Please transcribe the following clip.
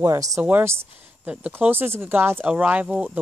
Worse. The worse, the closer to God's arrival, the